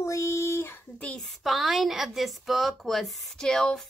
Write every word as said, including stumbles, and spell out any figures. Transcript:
The spine of this book was still